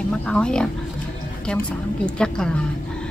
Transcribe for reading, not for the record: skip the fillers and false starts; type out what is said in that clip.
Mắc ói á, cái ông xã kêu chắc là.